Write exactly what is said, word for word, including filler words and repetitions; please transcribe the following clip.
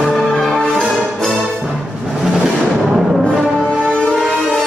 (no speech)